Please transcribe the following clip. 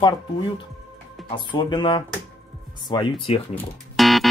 Импортуют особенно свою технику.